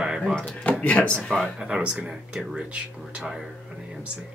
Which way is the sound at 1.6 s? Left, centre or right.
Centre.